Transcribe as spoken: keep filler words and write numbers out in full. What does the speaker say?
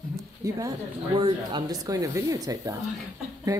You bet. We're, I'm just going to videotape that.